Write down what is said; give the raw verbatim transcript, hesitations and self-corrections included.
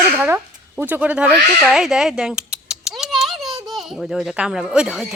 ধরো, উঁচু করে ধরো একটু। কয় দেয় দেন, ওই ওই কামড়াবে, ওই ওই।